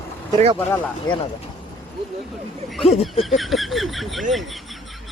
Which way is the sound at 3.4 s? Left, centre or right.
Centre.